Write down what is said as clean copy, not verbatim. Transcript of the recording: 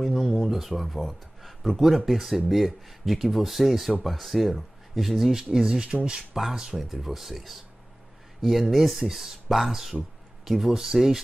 E no mundo à sua volta. Procura perceber de que você e seu parceiro, existe um espaço entre vocês. E é nesse espaço que vocês